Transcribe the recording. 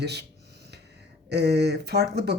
Farklı.